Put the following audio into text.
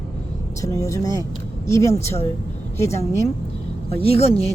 저는 요즘에 이병철 회장님, 이건희.